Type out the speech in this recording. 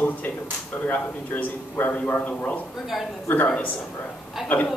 Take a photograph of New Jersey wherever you are in the world? Regardless. Regardless of where. I can go.